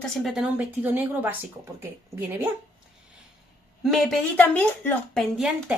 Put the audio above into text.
Siempre tener un vestido negro básico porque viene bien. Me pedí también los pendientes.